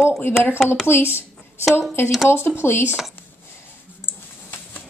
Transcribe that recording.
Well, we better call the police. So, as he calls the police,